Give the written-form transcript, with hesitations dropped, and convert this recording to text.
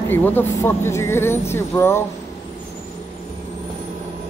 What the fuck did you get into, bro?